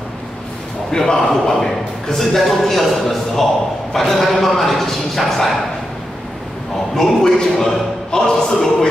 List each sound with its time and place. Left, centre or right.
0.9 s a man's voice: centre
7.0 s speech: centre